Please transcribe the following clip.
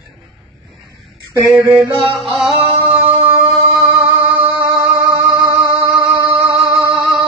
تے ویلا آ۔